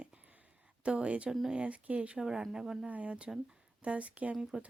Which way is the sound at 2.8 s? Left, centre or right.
Right.